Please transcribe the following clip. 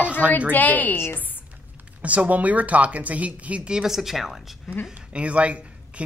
100 days. So when we were talking, so he gave us a challenge. And he's like, can